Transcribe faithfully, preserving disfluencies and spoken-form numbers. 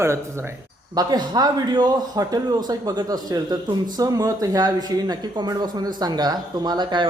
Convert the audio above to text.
कळतच राहील. बाकी हा व्हिडिओ हॉटेल व्यावसायिक बघत असेल तर तुमचं मत ह्याविषयी नक्की कॉमेंट बॉक्समध्ये सांगा. तुम्हाला काय.